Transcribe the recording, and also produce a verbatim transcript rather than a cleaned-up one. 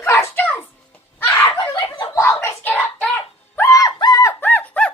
Cursed us! Ah, run away from the walrus! Get up there! Ah, ah, ah, ah.